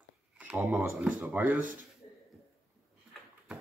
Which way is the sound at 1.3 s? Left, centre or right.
Right.